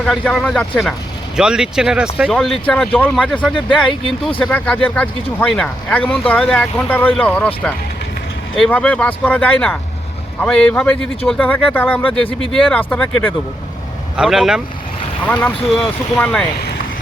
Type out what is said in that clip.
গাড়ি চালানো যাচ্ছে না। জল দিচ্ছে না রাস্তায়? জল দিচ্ছে না, জল মাঝে সাঝে দেয়, কিন্তু সেটা কাজের কাজ কিছু হয় না। এক মন ধরা যায় 1 ঘন্টা রইল রসটা। এইভাবে বাস করা যায় না। আবার এইভাবে যদি চলতে থাকে তাহলে আমরা জেসিবি দিয়ে রাস্তাটা কেটে দেবো। আপনার নাম? আমার নাম সুকুমার নায়েক।